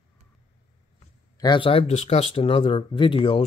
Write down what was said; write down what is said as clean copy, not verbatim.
As I've discussed in other videos,